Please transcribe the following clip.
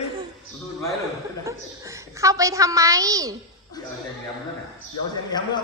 พูดไว้เลย เข้าไปทำไม เอาใจแหลมนั่นน่ะ เดี๋ยวเสียงแหลมเมื่อ